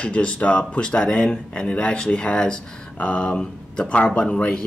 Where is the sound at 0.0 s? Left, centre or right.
Left.